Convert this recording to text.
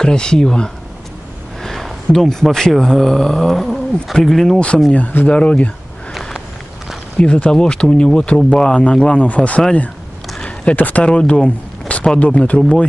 Красиво. Дом вообще приглянулся мне с дороги из-за того, что у него труба на главном фасаде. Это второй дом с подобной трубой.